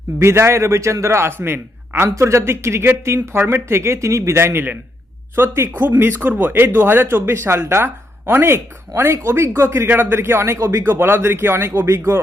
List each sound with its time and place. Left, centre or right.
0.2 s speech: right
2.0 s speech: right
10.6 s speech: right
10.8 s speech: right